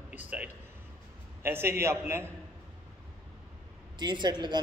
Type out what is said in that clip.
इस साइड। ऐसे ही आपने 3 सेट लगाने।